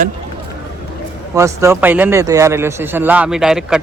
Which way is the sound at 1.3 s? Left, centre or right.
Centre.